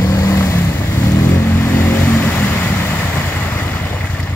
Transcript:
(no speech)